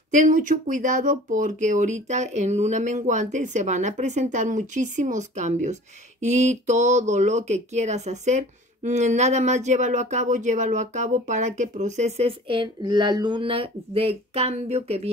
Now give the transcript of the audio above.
Ten mucho cuidado porque ahorita en luna menguante se van a presentar muchísimos cambios y todo lo que quieras hacer, nada más llévalo a cabo para que proceses en la luna de cambio que viene.